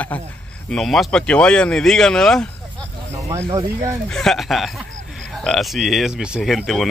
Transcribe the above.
Nomás para que vayan y digan, ¿verdad? Nomás no digan. Así es, mi gente bonita.